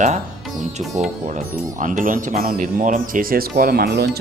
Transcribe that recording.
ఉంచుకోకూడదు. అందులోంచి మనం నిర్మూలం చేసేసుకోవాలి, మనలోంచి.